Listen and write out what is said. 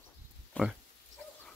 Olha.